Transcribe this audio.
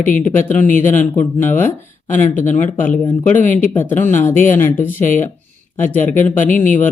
ఇంటి పెత్తనం నీదని అనుకుంటున్నావా అని అంటుంది అనమాట పల్లవి. అనుకోవడం ఏంటి, పెత్తనం నాదే అని అంటుంది శ్రేయ. అది జరగని పని, నీ.